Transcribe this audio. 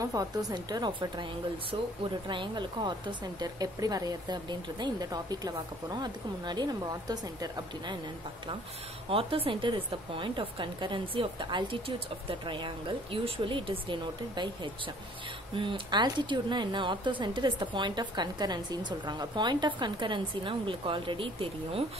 Of orthocentre of a triangle. So ஒரு ட்ரையாங்கிளுக்கு ortho centre எப்படி வரையிறது அப்படின்றத இந்த டாப்பிக்கில் பார்க்க போகிறோம். அதுக்கு முன்னாடி நம்ம ஆர்த்தோ சென்டர் அப்படின்னா என்னன்னு பார்க்கலாம். Orthocentre is the point of concurrency of the altitudes of the triangle. Usually it is denoted by h. ஆல்டிடியூட்னா என்ன? Orthocentre is the point of கன்கரன்சின்னு சொல்கிறாங்க. பாயிண்ட் ஆஃப் கன்கரன்சினா உங்களுக்கு ஆல்ரெடி தெரியும்.